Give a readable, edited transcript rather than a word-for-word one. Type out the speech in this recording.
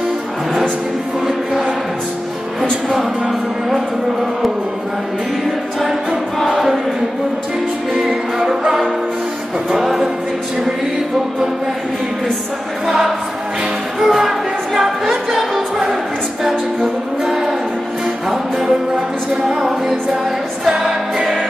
I'm asking for your guidance. Won't you come out from your throne? I need a type of padre who will teach me how to rock. My father thinks you're evil, but man, he is the cops. Rock is not the devil's work, it's magical and rad. I'll never rock as long as I am stuck in.